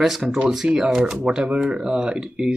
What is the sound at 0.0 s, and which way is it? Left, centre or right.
Speech, centre.